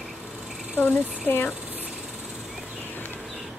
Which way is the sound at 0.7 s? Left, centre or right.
Left.